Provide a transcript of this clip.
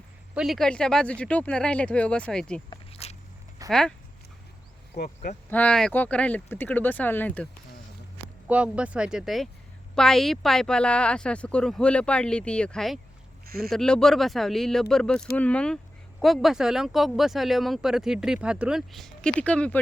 पलीकडच्या बाजूची टोपणं राहिल्यात होय बसवायची. हा. कॉक का? हा, कॉक राहिल्यात, तिकडे बसावलं नाही तर कॉक बसवायचे ते. पायपाला असं असं करून होलं पाडली ती एक आहे. नंतर लबर बसावली, लबर बसवून मग कॉक बसवला आणि कॉक बसवल्यावर मग परत ही ड्रीप हातरून किती कमी पडली.